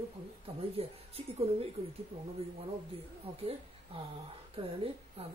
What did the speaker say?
ꯀꯃꯥꯏꯁꯦ ꯁꯤ economic equality ꯄꯨꯔꯛꯅꯕꯒꯤ one of the, okay, ꯀꯔꯤ ꯍꯥꯏꯅꯤ?